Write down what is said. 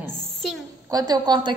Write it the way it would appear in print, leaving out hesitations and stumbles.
Sim. Enquanto eu corto